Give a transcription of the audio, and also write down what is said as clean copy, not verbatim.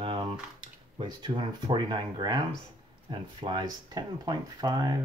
Weighs 249 grams and flies 10.5